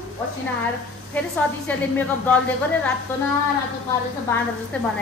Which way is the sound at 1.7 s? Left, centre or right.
Centre.